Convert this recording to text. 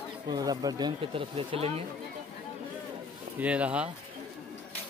Rubber dam की तरफ ले चलेंगे। ये रहा।